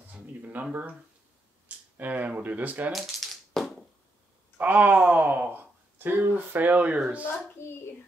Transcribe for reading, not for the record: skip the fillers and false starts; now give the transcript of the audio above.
It's an even number. And we'll do this guy next. Oh, 2 failures. Lucky.